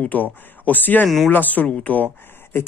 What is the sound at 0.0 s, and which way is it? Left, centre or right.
Speech, left.